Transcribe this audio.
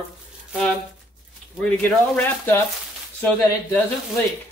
We're going to get it all wrapped up so that it doesn't leak.